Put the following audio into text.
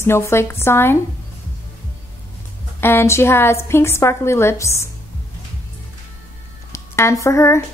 Snowflake design. And she has pink sparkly lips. And for her